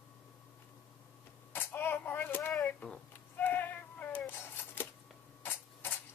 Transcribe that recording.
Oh, my leg! Oh. Save me!